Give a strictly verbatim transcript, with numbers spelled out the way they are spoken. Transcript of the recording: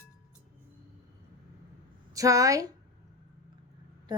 ছয়।